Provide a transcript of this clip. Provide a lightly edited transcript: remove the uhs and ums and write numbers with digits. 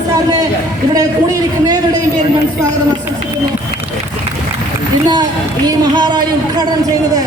സാറിനെ ഇവിടെ കൂടിയിരിക്കുന്ന ഏവരുടെയും പേരിൽ ഞാൻ സ്വാഗതം ആശംസിക്കുന്നു. ഇന്ന് ഈ മഹാറാലി ഉദ്ഘാടനം ചെയ്യുന്നത്.